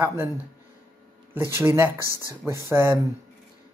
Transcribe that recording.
Happening literally next with.